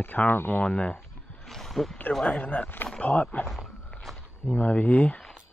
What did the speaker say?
The current line there. Get away from that pipe. Him over here.